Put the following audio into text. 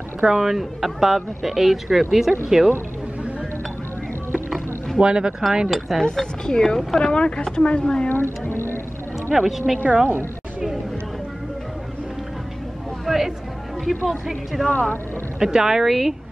Grown above the age group. These are cute. One of a kind, it says. This is cute, but I want to customize my own. Yeah, we should make your own. But it's people picked it off. A diary.